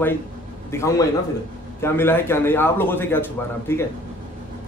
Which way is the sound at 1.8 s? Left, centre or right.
Centre.